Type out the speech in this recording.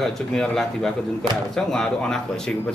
चुक्ने र लाती भएको जुन कुराहरू छ, उहाँहरू अनाथ भइसकेपछि।